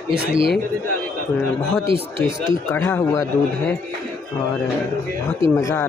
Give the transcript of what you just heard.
इसलिए बहुत ही टेस्टी कढ़ा हुआ दूध है और बहुत ही मज़ा।